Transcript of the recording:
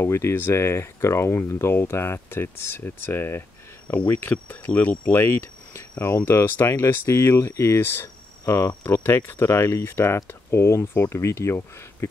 It is ground and all that. It's a wicked little blade. On the stainless steel is a protector. I leave that on for the video.